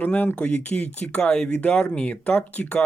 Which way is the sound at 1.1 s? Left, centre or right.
Centre.